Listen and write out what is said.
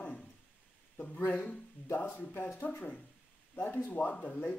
The brain does repair stuttering. That is what the late